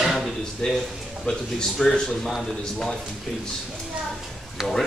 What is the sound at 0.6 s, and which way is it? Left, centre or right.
A man's voice, centre.